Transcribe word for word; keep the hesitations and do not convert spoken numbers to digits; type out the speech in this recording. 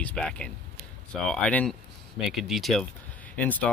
Back in. So I didn't make a detailed install.